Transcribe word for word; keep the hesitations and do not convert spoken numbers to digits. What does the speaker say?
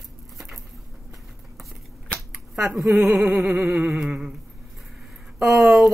Five. Oh.